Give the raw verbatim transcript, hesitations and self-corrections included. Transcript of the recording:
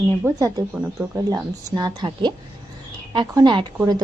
নেব যাতে কোনো প্রকার লাম্পস না থাকে। এখন অ্যাড করে দেবো।